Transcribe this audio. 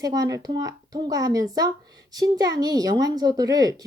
세관을 통과하면서 신장이 영양소들을